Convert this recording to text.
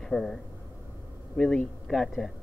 Her really got to